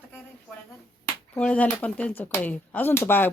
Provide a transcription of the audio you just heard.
पोळे झाले पण त्यांचं काही अजून तर.